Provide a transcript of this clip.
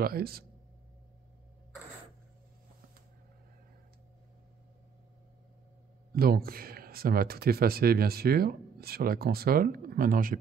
Donc, ça m'a tout effacé, bien sûr, sur la console. Maintenant, j'ai